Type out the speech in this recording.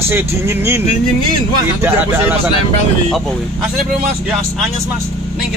AC dingin-ngin. Dingin-ngin. Wah, tidak ada alasan. Nempel iki. Apa kuwi? Asline piro, Mas? Nggih anyes, Mas. Ning.